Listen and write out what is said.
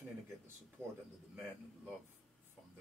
Definitely get the support and the demand and love from the.